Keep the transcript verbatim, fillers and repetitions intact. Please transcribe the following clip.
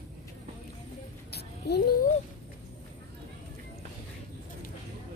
Ini.